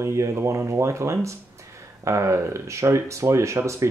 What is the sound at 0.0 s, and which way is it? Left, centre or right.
Speech, right.